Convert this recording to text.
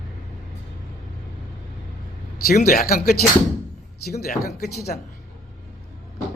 지금도 약간 끝이잖아.